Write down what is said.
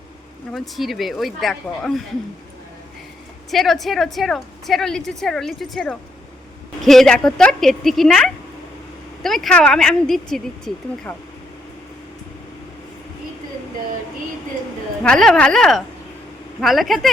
এখন ছিঁড়বে, ওই দেখো। ছেড়ো ছেড়ো ছেড়ো ছেড়ো, লিচু ছেড়ো, লিচু ছেড়ো। খেয়ে দেখো তো টেস্টি কি না। তুমি খাও, আমি আমি দিচ্ছি দিচ্ছি, তুমি খাও। ভালো ভালো ভালো খেতে।